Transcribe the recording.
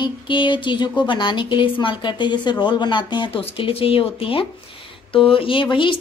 के चीज़ों को बनाने के लिए इस्तेमाल करते हैं, जैसे रोल बनाते हैं तो उसके लिए चाहिए होती है। तो ये वही।